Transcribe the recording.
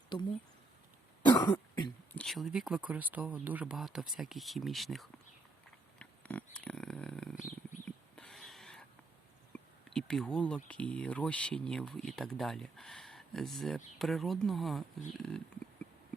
Тому чоловік використовував дуже багато всяких хімічних і пігулок, і розчинів, і так далі. З природного.